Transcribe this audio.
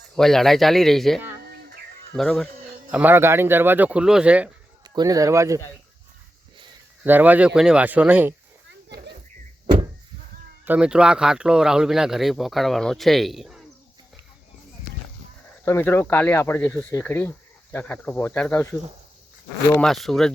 હવે લડાઈ ચાલી રહી છે, બરોબર. અમારો ગાડીનો દરવાજો ખુલ્લો છે, કોઈને દરવાજો કોઈને વાંચો નહીં. તો મિત્રો, આ ખાટલો રાહુલભાઈના ઘરે પહોંચાડવાનો છે. તો મિત્રો, કાલે આપણે જઈશું શેખડી, ત્યાં ખાટલો પહોંચાડતા આવશું. જો માં સૂરજ.